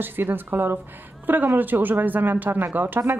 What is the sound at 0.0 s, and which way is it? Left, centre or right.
A woman's voice, right.